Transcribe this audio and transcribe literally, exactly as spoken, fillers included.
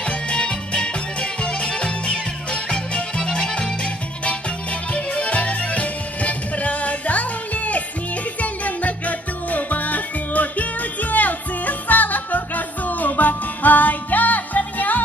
Продал лесник зеленого дуба, купил девцы золотого зуба, а я.